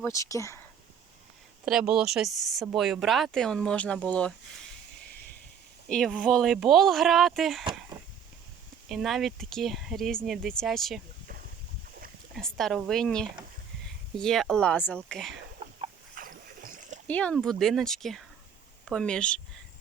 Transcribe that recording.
Лавочки. Треба було щось з собою брати, он можна було і в волейбол грати, і навіть такі різні дитячі старовинні є лазалки. І он будиночки поміж.